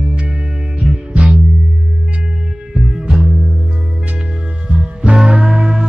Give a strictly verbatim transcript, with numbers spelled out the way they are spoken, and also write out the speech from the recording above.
(no speech)